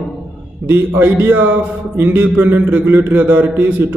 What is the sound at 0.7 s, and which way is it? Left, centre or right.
A man's voice, right.